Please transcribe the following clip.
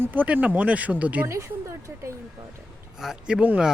Important না মনের সৌন্দর্য? মনের সৌন্দর্যটাই ইম্পর্টেন্ট। এবং।